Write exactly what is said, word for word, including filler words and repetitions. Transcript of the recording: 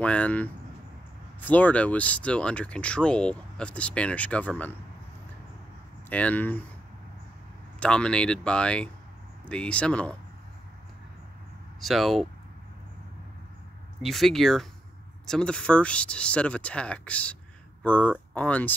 When Florida was still under control of the Spanish government and dominated by the Seminole. So you figure some of the first set of attacks were on